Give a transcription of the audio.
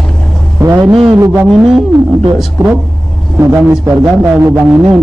Ya, ini lubang ini untuk skrup, lubang dispergan. Kalau lubang ini